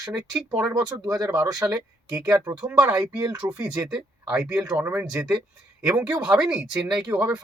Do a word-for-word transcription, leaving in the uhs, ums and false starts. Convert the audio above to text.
ঠিক পরের বছর দু হাজার বারো সালে কেকেআর প্রথমবার আইপিএল ট্রফি জেতে, আইপিএল টুর্নামেন্ট জেতে, এবং কেউ ভাবেনি চেন্নাইকে ওভাবে।